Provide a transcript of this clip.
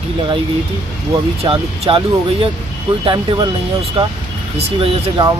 लगाई गई थी, वो अभी चालू हो गई है। कोई टाइम टेबल नहीं है उसका, जिसकी वजह से गांव।